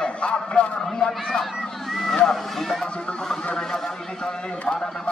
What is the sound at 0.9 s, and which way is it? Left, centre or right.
Speech, centre.